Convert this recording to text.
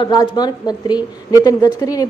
राजमार्ग मंत्री नितिन गडकरी ने।